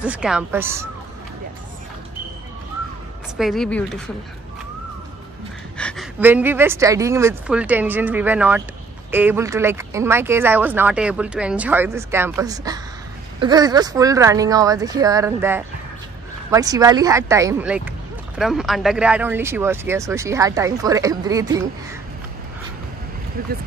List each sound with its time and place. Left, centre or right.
0.0 s speech: centre
3.3 s speech: centre
5.8 s speech: centre